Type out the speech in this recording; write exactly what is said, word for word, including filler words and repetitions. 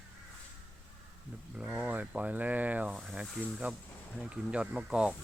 เรียบร้อยปล่อยแล้ว หากินครับ ให้กินยอดมะกอก